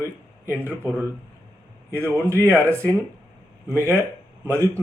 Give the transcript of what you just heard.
என்று பொருள். இது ஒன்றிய அரசின் மிக மதிப்பு.